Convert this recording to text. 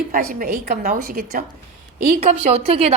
하시면 A 값 나오시겠죠? A 값이 어떻게